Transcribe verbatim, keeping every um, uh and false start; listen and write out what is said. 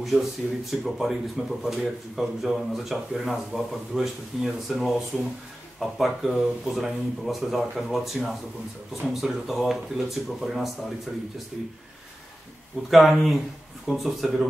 Bohužel síly tři propady, kdy jsme propadli, jak říkal Růža, na začátku jedenáct dva, pak v druhé čtvrtině zase nula osm a pak po zranění Pavla Slezáka nula třináct dokonce. A to jsme museli dotahovat a tyhle tři propady nás stály celý vítězství. Utkání v koncovce vyrovnané.